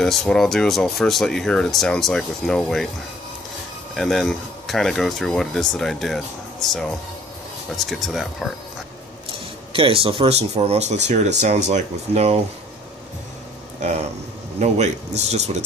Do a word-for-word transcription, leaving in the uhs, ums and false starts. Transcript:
This, what I'll do is I'll first let you hear what it sounds like with no weight, and then kind of go through what it is that I did. So let's get to that part. Okay, so first and foremost, let's hear what it sounds like with no, um, no weight. This is just what it